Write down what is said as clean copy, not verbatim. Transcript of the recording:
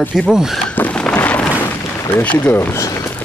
People, there she goes.